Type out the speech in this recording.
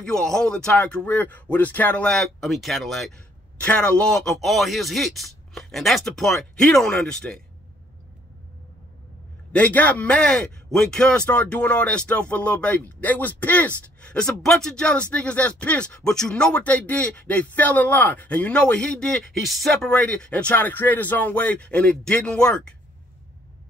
You a whole entire career with his catalog of all his hits. And that's the part he don't understand. They got mad when Cuz started doing all that stuff for Lil Baby. They was pissed. It's a bunch of jealous niggas that's pissed. But you know what they did? They fell in line. And you know what he did? He separated and tried to create his own wave, and it didn't work.